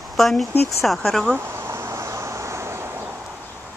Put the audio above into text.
Памятник Сахарову.